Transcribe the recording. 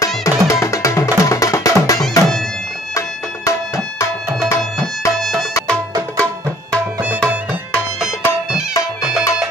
(no speech)